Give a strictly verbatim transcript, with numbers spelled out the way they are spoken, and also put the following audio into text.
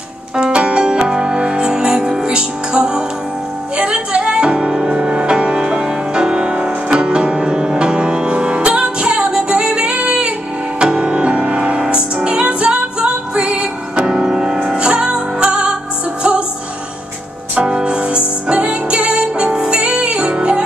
And maybe we should call it a day. Look at me, baby. It's tears I for free. How am I supposed to have this making me feel?